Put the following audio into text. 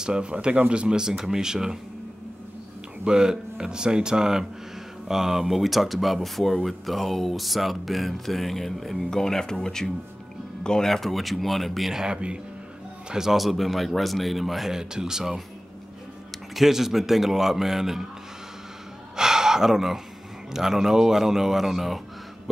Stuff. I think I'm just missing Camesha, but at the same time, what we talked about before with the whole South Bend thing and going after what you want and being happy has also been like resonating in my head too. So the kid's just been thinking a lot, man, and I don't know. I don't know.